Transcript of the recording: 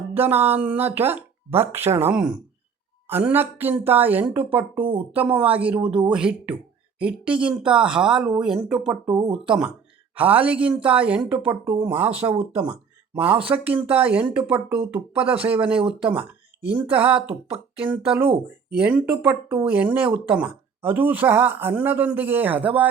ವರ್ಧನಾನ್ನ ಚ ಭಕ್ಷಣಂ. ಅನ್ನಕ್ಕಿಂತ 8 ಪಟ್ಟು ಉತ್ತಮವಾಗಿರುವುದು ಹಿಟ್ಟು. ಹಿಟ್ಟಿಗಿಂತ ಹಾಲು 8 ಪಟ್ಟು ಉತ್ತಮ. ಹಾಲಿಗಿಂತ 8 ಪಟ್ಟು ಮಾಂಸ ಉತ್ತಮ. ಮಾಂಸಕ್ಕಿಂತ 8 ಪಟ್ಟು ತುಪ್ಪದ ಸೇವನೆ ಉತ್ತಮ. ಇಂತಹ ತುಪ್ಪಕ್ಕಿಂತಲೂ 8 ಪಟ್ಟು ಎಣ್ಣೆ ಉತ್ತಮ. ಅದೂ ಸಹ ಅನ್ನದೊಂದಿಗೆ ಹದವಾಗಿ.